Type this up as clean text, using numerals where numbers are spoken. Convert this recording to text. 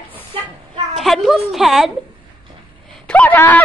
10 plus 10. 20!